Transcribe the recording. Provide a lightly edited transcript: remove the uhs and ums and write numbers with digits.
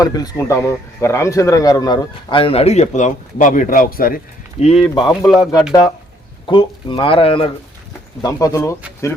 అని పిలుచుకుంటాము. రామచంద్రం గారు ఉన్నారు, ఆయన అడిగి చెప్పుదాం. బాబు ఇట్రా ఒకసారి. ఈ బాంబుల గడ్డకు నారాయణ దంపతులు.